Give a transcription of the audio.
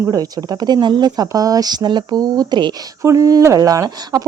കൂടെ ഒഴിച്ചു കൊടുത്തു. അപ്പോൾ ഇത് നല്ല സഭാഷ്, നല്ല പൂത്രേ, ഫുള്ള് വെള്ളമാണ്. അപ്പോൾ.